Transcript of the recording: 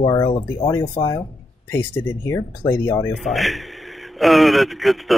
URL of the audio file, paste it in here, play the audio file. Oh, that's good stuff.